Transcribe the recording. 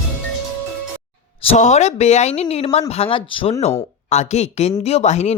শহরে বেআইনি নির্মাণ ভাঙার জন্য আগেই কেন্দ্রীয় বাহিনী।